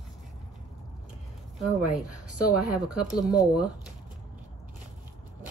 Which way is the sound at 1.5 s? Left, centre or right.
Centre.